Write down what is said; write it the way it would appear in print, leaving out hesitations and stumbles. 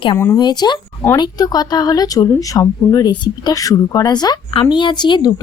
কেমন হয়েছে। অনেক তো কথা হলো, চলুন সম্পূর্ণ রেসিপিটা শুরু করা যাক। আমি আজকে দুটো